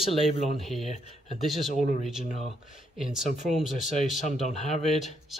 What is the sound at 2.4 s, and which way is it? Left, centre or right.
Speech, centre.